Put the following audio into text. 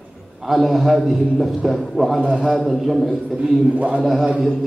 على هذه اللفتة وعلى هذا الجمع الكريم وعلى هذه.